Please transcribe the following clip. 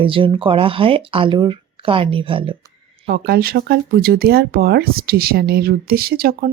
আয়োজন করা হয় আলোর কার্নিভালও। সকাল সকাল পুজো দেওয়ার পর স্টেশনের উদ্দেশ্যে যখন